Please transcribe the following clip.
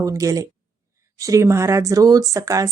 गेले. श्री महाराज रोज सकाळ.